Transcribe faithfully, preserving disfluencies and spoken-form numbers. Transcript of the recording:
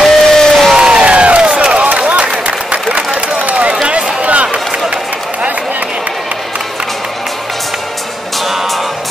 잘했습니다. 잘했습니다, 형님.